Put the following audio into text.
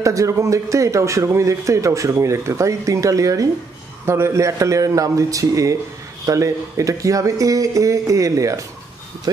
যেরকম দেখতে এটাও সেরকমই দেখতে, এটাও সেরকমই দেখতে। তাই তিনটা লেয়ারই, ধরো একটা লেয়ারের নাম দিচ্ছি এ, তাহলে এটা কি হবে? এ এ এ লেয়ার।